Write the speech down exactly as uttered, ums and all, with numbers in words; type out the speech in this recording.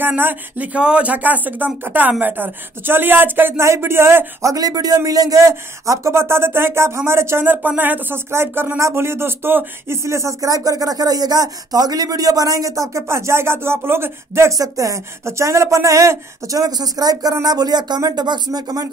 गाना लिखो झकास एकदम कटा मैटर। तो चलिए आज का इतना ही वीडियो है, अगली वीडियो मिलेंगे। आपको बता देते हैं कि आप हमारे चैनल पर नए हैं तो सब्सक्राइब करना ना भूलिए दोस्तों, इसलिए सब्सक्राइब करके रखे रहिएगा, तो अगली वीडियो बनाएंगे तो आपके पास जाएगा तो आप लोग देख सकते हैं। तो चैनल पर नए हैं तो चैनल को सब्सक्राइब करना ना भूलिए, कमेंट बॉक्स में कमेंट।